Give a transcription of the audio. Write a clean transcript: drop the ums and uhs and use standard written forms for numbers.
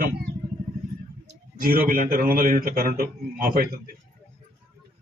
Zero bill అంటే 200 యూనిట్ల current మాఫ్ అవుతుంది.